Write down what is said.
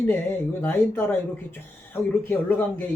이 라인 따라 이렇게 쭉 이렇게 올라간 게.